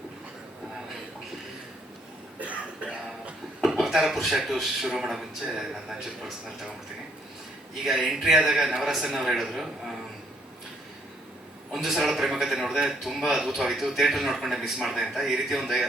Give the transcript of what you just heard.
ಅವತಾರ ಪುರುಷ 2 ಶುರು ಮಾಡೋ ಮುಂಚೆ ನನ್ನ ಒಂಚೂರು ಪರ್ಸನಲ್ ತಗೊಂಡ್ಬಿಡ್ತೀನಿ. ಈಗ ಎಂಟ್ರಿ ಆದಾಗ ನವರಸನ್ ಅವ್ರು ಹೇಳಿದ್ರು, ಒಂದು ಸರಳ ಪ್ರೇಮಕತೆ ನೋಡಿದೆ, ತುಂಬ ಅದ್ಭುತವಾಗಿತ್ತು, ಥಿಯೇಟ್ರಲ್ಲಿ ನೋಡ್ಕೊಂಡೆ, ಮಿಸ್ ಮಾಡಿದೆ ಅಂತ. ಈ ರೀತಿ ಒಂದು.